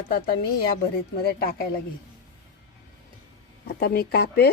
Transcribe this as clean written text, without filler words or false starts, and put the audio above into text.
आता मी या भरीतमध्ये टाकायला घेईन. आता मी कापेल.